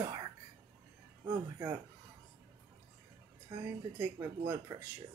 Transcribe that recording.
Dark. Oh my god. Time to take my blood pressure.